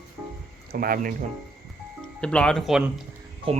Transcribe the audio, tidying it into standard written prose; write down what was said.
โทรมาแป๊บนึงทุกคน เรียบร้อยทุกคน ผม